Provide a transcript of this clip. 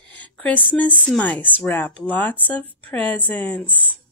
Christmas mice wrap lots of presents.